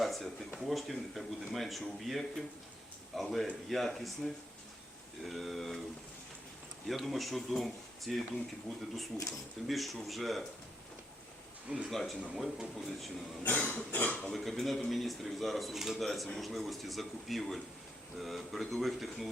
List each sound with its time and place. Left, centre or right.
0.0 s a sound: centre
0.6 s speech: centre
6.8 s speech: centre
11.9 s speech: centre
13.4 s cough: left
14.1 s speech: centre
14.3 s speech: centre